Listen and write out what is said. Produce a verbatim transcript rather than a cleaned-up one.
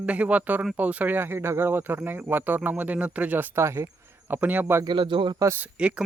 हे वातावरण पावसाळी आहे, ढगाळ वातावरण आहे, वातावरणामध्ये नत्र जास्त आहे. आपण या बागेला जवळपास एक.